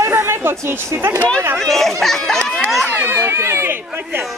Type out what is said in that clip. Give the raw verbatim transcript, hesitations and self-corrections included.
Máme kočičky, tak jdeme na to. Pojďte, pojďte.